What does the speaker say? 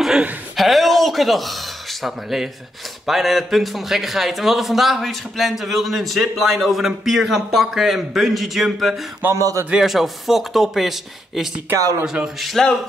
Elke dag staat mijn leven bijna in het punt van de gekkigheid. En we hadden vandaag weer iets gepland. We wilden een zipline over een pier gaan pakken en bungee jumpen. Maar omdat het weer zo fucked up is, is die koulo zo gesloten.